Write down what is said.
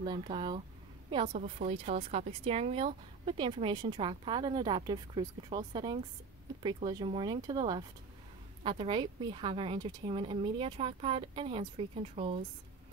Lamp dial. We also have a fully telescopic steering wheel with the information trackpad and adaptive cruise control settings with precollision warning to the left. At the right, we have our entertainment and media trackpad and hands-free controls.